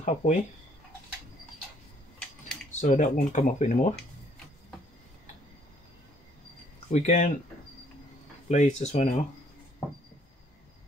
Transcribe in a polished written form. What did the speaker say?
Halfway, so that won't come off anymore. We can place this one now.